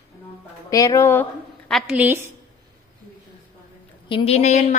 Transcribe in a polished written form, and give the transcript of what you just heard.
Pero at least, hindi na yun.